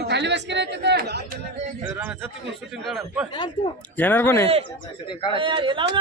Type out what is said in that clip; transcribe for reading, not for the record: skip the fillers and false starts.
घेणार कोण आहे?